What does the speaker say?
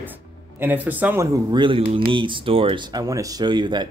And if for someone who really needs storage, I want to show you that.